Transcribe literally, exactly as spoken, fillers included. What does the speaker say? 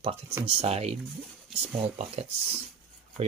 Pockets inside, small pockets.